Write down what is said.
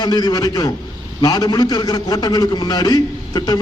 தேதி வரைக்கும் நாடு முழுக்க இருக்கிற கோட்டங்களுக்கு முன்னாடி திட்டம்.